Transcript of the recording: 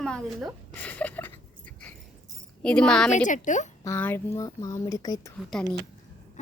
మాదిల్లు. ఇది మామిడి చెట్టు. మామిడికాయ తోటని.